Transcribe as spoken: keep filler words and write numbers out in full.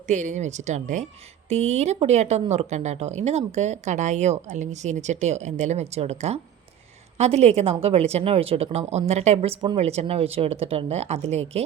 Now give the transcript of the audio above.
അരിഞ്ഞ് വെച്ചിട്ടുണ്ട്. തീരെ പൊടിയായിട്ടൊന്നും നുറുക്കണ്ട കേട്ടോ. ഇനി നമുക്ക് കടായിയോ അല്ലെങ്കിൽ ചീനിച്ചട്ടിയോ എന്തെങ്കിലും വെച്ച് കൊടുക്കാം. അതിലേക്ക് നമുക്ക് വെളിച്ചെണ്ണ ഒഴിച്ചു കൊടുക്കണം. ഒന്നര ടേബിൾ സ്പൂൺ വെളിച്ചെണ്ണ ഒഴിച്ചു കൊടുത്തിട്ടുണ്ട്. അതിലേക്ക്.